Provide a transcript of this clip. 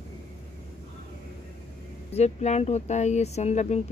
Jade plant होता है, ये सन लविंग।